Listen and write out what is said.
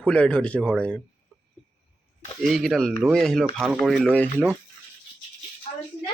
ফুলাই থৈ দিছে ঘৰে। এইকেইটা লৈ আহিলোঁ, ভাল কৰি লৈ আহিলোঁ।